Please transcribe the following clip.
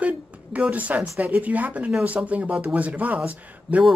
Could go to sense that if you happen to know something about The Wizard of Oz, there were